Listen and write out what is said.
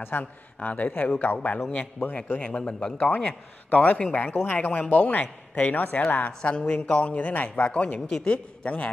Xanh để theo yêu cầu của bạn luôn nha. Bữa hàng cửa hàng bên mình vẫn có nha. Còn ở phiên bản của 2024 này thì nó sẽ là xanh nguyên con như thế này và có những chi tiết chẳng hạn.